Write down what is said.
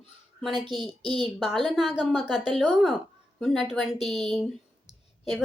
మనకి ఈ బాలనాగమ్మ కథలో ఉన్నటువంటి.